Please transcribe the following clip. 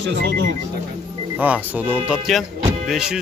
Соода болуп атат. А, соода болуп атат экен. 500.